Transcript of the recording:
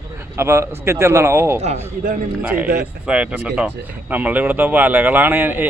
അപ്പോൾ സ്കെച്ച് എന്താണ്? ഓ, ഇതാണ് ഇന്ന് ചെയ്ത നൈസായിട്ടുണ്ട് കേട്ടോ. നമ്മളുടെ ഇവിടുത്തെ വലകളാണ്.